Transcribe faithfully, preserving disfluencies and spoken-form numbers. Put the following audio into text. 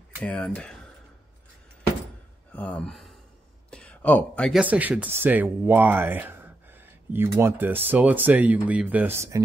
And, um, oh, I guess I should say why you want this. So let's say you leave this and